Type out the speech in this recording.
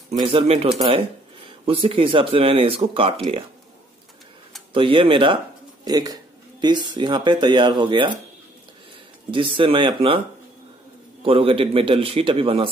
Measurement होता है उसी के हिसाब से मैंने इसको काट लिया। तो ये मेरा एक पीस यहाँ पे तैयार हो गया, जिससे मैं अपना corrugated metal sheet अभी बना।